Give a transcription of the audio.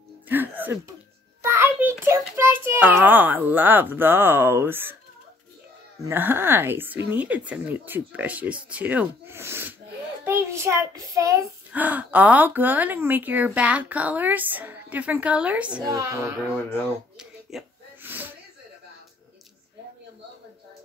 So, Barbie toothbrushes. Oh, I love those. Nice. We needed some new toothbrushes too. Baby Shark Fizz. All good. And make your bath colors different colors. Yeah. Yep.